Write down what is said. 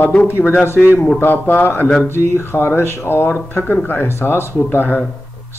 मादों की वजह से मोटापा, एलर्जी, खारिश और थकन का एहसास होता है।